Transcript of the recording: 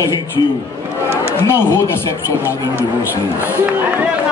Gentil. Não vou decepcionar nenhum de vocês.